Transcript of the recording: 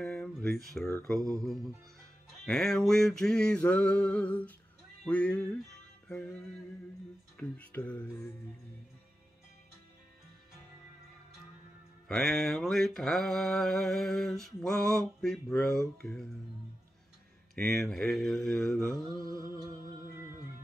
Family circle, and with Jesus we're there to stay. Family ties won't be broken in heaven.